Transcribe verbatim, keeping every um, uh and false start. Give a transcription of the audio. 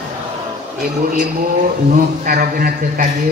Ibu-ibu nu carogena teu ka dieu.